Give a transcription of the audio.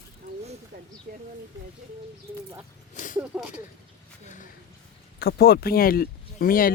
เอาเงินคือกันที่เสียเงินเสียเงินลืมว่ะ ข้าวโพดพ่อใหญ่แม่ใหญ่